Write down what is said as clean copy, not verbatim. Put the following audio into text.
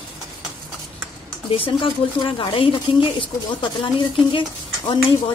बेसन का घोल थोड़ा गाढ़ा ही रखेंगे, इसको बहुत पतला नहीं रखेंगे और नहीं बहुत।